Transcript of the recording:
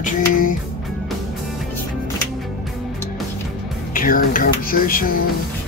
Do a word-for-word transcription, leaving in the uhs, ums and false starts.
Care and conversation.